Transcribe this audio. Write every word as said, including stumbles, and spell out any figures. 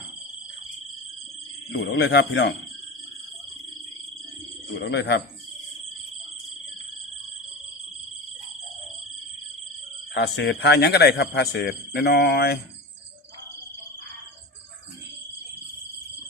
หลุดออกเลยครับพี่น้อง หลุดออกเลยครับ พาเศษพาหยังก็ได้ครับพาเศษน้อยๆ